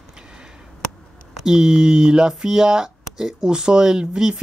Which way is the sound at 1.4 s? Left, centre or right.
Centre.